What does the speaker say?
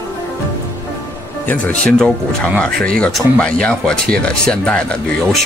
因此，忻州古城啊，是一个充满烟火气的现代的旅游。